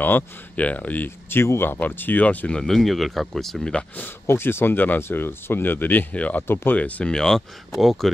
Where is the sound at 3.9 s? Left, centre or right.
Left.